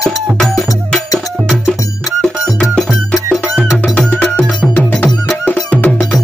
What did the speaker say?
(no speech)